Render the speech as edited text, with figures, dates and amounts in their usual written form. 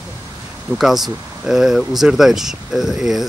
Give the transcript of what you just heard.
No caso, os herdeiros é